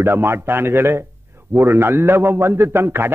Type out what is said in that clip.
விட மாட்டானுங்களே. ஒரு நல்லவன் வந்து தன் கடை.